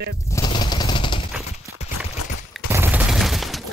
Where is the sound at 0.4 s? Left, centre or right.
Centre.